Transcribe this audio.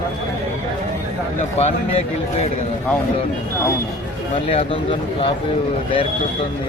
Pan ఇండియాకి వెళ్ళిపోయాడు కదా. అవును. మళ్ళీ అతనితో ఫ్లాప్ డైరెక్టర్తో.